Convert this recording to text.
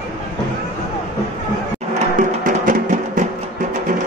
(no speech)